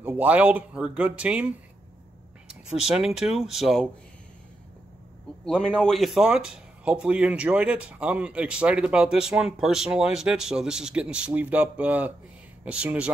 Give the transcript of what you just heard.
The Wild are a good team for sending to, so let me know what you thought. Hopefully you enjoyed it. I'm excited about this one. Personalized it, so this is getting sleeved up as soon as